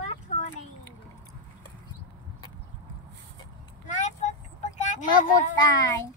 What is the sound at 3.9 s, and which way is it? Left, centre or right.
Vehicle, left.